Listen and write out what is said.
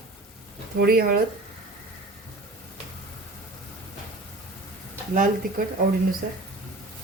थोडी हळद, लाल तिखट आवडीनुसार.